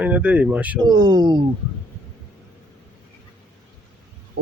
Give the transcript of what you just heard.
Yine de iyi maşallah. Oo.